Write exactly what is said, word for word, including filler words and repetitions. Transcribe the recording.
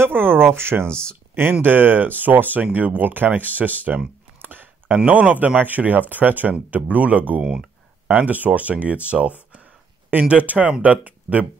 Several eruptions in the Svartsengi volcanic system, and none of them actually have threatened the Blue Lagoon and the Svartsengi itself in the term that the